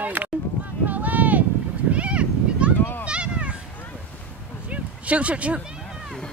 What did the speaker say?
Shoot, shoot, shoot.